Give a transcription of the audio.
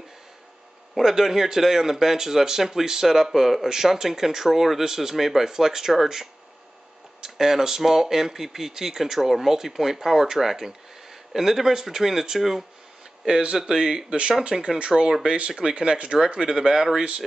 What I've done here today on the bench is I've simply set up a shunting controller. This is made by FlexCharge, and a small MPPT controller, multi-point power tracking. And the difference between the two is that the shunting controller basically connects directly to the batteries.